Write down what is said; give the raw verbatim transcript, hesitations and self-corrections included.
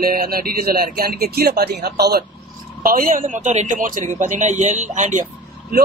அந்த டீட்டெயில்ஸ் எல்லாம் இருக்குது. அண்ட் கீழே பார்த்தீங்கன்னா பவர். இதே வந்து மொத்தம் ரெண்டு மோட்ஸ் இருக்குது. பார்த்தீங்கன்னா L and F.